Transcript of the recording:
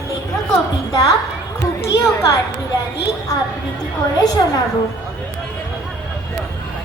লেখা কবিতা খুকি ও কাঠবিড়ালি আবৃত্তি করে শোনাবো।